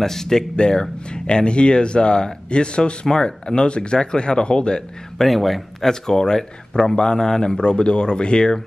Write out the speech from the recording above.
A stick there, and he is so smart and knows exactly how to hold it. But anyway, that's cool, right? Prambanan and Borobudur over here.